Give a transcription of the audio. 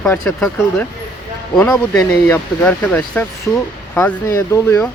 Parça takıldı. Ona bu deneyi yaptık arkadaşlar. Su hazneye doluyor.